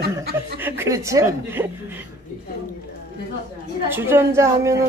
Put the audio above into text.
그렇지? 주전자 하면은.